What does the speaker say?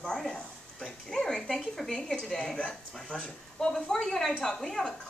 Vardo. Thank you. Hey, Rick, thank you for being here today. You bet. It's my pleasure. Well, before you and I talk, we have a